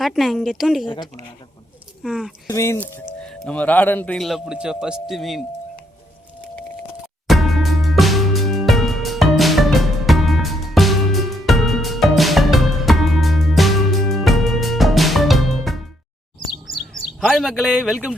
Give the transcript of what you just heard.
காட்டினேன் இங்கே தூண்டி காட்டு. ஆ. மீன் நம்ம ராடன் ரீலில் பிடிச்ச ஃபஸ்ட்டு மீன். ஹாய் மக்களே, welcome.